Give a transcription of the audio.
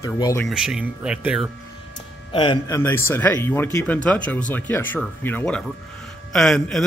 Their welding machine right there. And they said, hey, you want to keep in touch? I was like, yeah, sure, you know, whatever. And